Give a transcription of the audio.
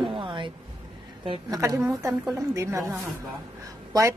White. Nakalimutan ko lang din na lang. White.